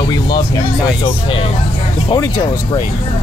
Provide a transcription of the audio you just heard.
We love him, so it's okay. The ponytail is great.